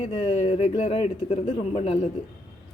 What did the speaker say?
இதை ரெகுலராக எடுத்துக்கிறது ரொம்ப நல்லது.